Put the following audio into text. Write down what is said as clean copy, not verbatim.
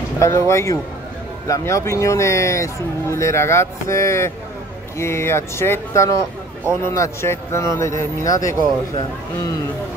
Allora, io, la mia opinione sulle ragazze che accettano o non accettano determinate cose.